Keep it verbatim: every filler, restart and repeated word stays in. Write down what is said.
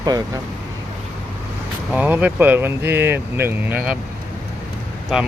เปิดครับ อ๋อไปเปิดวันที่หนึ่งนะครับ ตาม